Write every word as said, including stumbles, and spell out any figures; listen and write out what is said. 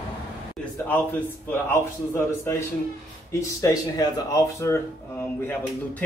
It's the office for the officers of the station. Each station has an officer. Um, we have a lieutenant.